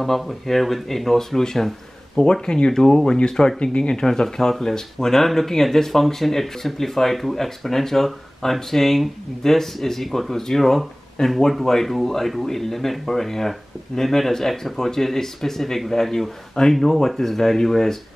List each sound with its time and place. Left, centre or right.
0.0 s speech: centre